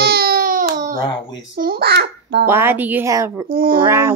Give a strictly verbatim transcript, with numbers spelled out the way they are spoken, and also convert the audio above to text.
Rye whiskey. Why do you have rye?